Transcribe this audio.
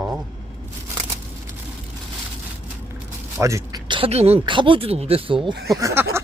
아직 차주는 타보지도 못했어.